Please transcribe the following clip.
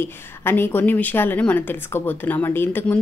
అని కొన్ని విషయాలని మనం తెలుసుకోబోతున్నామండి. ఇంతకుముందు.